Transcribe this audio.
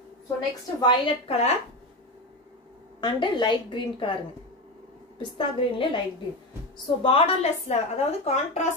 So next violet colour and light green கலருங்க. பிஸ்தா கிரீன்லேயே light green. So பார்டர்லெஸ்ல, அதாவது contrast.